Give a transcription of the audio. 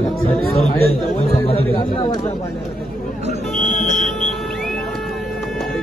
Sir इकडे.